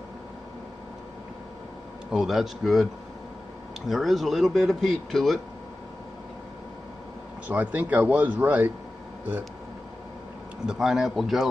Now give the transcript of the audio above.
Oh, that's good. There is a little bit of heat to it. So I think I was right that the pineapple Jell.